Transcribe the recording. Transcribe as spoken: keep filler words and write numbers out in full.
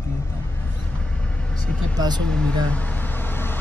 Sí, ¿qué pasó? Mira.